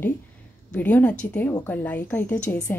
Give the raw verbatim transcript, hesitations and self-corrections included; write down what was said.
Video నచ్చితే ఒక like అయితే చేసేయండి.